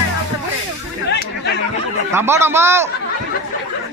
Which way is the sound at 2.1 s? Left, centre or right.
Centre.